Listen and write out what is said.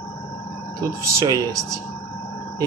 Тут все есть.